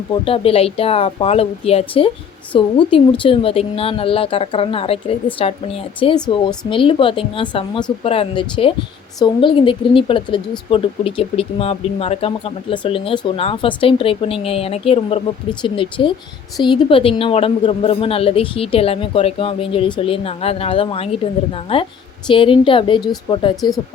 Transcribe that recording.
போட்டு அப்படியே லைட்டாக பாலை ஊற்றியாச்சு. ஸோ ஊற்றி முடிச்சதும் பார்த்திங்கன்னா நல்லா கரக்கரன்னு அரைக்கிறதுக்கு ஸ்டார்ட் பண்ணியாச்சு. ஸோ ஸ்மெல்லு பார்த்திங்கன்னா செம்ம சூப்பராக இருந்துச்சு. ஸோ உங்களுக்கு இந்த கிருணி பழத்தில் ஜூஸ் போட்டு குடிக்க பிடிக்குமா அப்படின்னு மறக்காமல் கமெண்ட்டில் சொல்லுங்கள். ஸோ நான் first time try பண்ணிங்க, எனக்கே ரொம்ப ரொம்ப பிடிச்சிருந்துச்சு. ஸோ இது பார்த்திங்கன்னா உடம்புக்கு ரொம்ப ரொம்ப நல்லது, ஹீட் எல்லாமே குறைக்கும் அப்படின்னு சொல்லியிருந்தாங்க. அதனால தான் வாங்கிட்டு வந்திருந்தாங்க. சரின்ட்டு அப்படியே ஜூஸ் போட்டாச்சு. ஸோ.